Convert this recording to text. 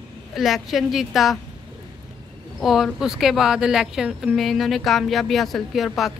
Election जीता और उसके बाद इलेक्शन में इन्होंने कामयाबी हासिल की और।